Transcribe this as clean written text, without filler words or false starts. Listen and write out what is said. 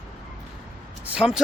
3천.